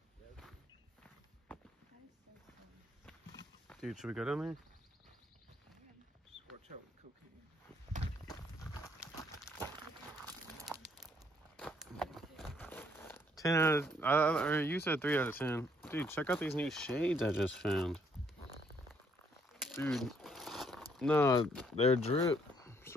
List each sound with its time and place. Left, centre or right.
3.8 s speech: centre
8.3 s clip-clop: centre
10.2 s crumpling: centre
11.5 s speech: centre
19.7 s crumpling: centre
20.9 s speech: centre
21.7 s speech: left
22.6 s cricket: centre